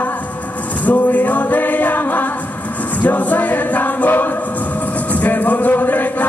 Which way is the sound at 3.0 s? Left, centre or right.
Left.